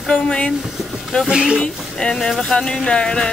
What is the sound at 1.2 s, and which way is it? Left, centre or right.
Speech, centre.